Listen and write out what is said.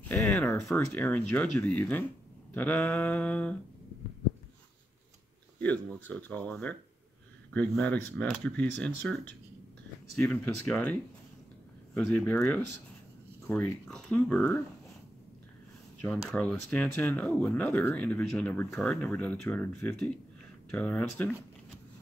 And our first Aaron Judge of the evening. Ta-da! He doesn't look so tall on there. Greg Maddux masterpiece insert. Stephen Piscotty. Jose Berrios. Corey Kluber. Giancarlo Stanton. Oh, another individually numbered card, numbered out of 250. Tyler Anston.